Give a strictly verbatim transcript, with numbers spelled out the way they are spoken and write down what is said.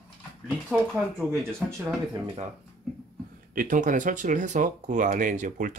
리턴 칸 쪽에 이제 설치를 하게 됩니다. 리턴 칸에 설치를 해서 그 안에 이제 볼트.